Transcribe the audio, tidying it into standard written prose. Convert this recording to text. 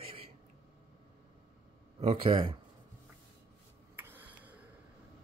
Maybe. Okay.